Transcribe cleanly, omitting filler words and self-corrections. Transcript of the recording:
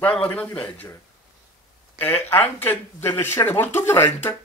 Vale la pena di leggere. E anche delle scene molto violente.